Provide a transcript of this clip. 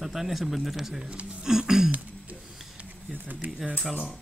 Catatannya sebenarnya saya. Ya tadi kalau